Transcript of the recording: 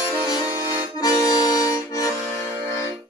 (no speech)